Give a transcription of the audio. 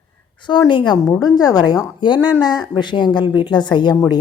So நீங்கள் முடிஞ்ச வரையும் என்னென்ன விஷயங்கள் வீட்டில் செய்ய முடியும்.